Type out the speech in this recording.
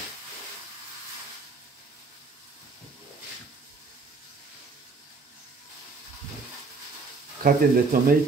Cutting the tomato.